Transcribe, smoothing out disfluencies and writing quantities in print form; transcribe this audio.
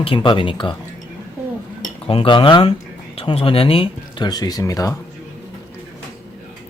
김밥이니까 건강한 청소년이 될 수 있습니다.